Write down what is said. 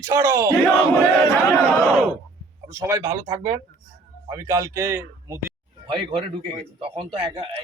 ছাড়ো। আপনারা সবাই ভালো থাকবেন। আমি কালকে মোদি ভয়ে ঘরে ঢুকে গেছি, তখন তো।